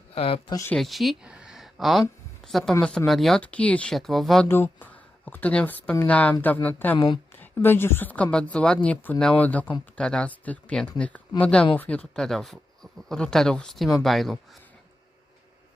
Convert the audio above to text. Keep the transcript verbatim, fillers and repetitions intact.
e, po sieci. O, za pomocą R J-ki, światłowodu, o którym wspominałem dawno temu. I będzie wszystko bardzo ładnie płynęło do komputera z tych pięknych modemów i routerów, routerów z T-Mobile'u.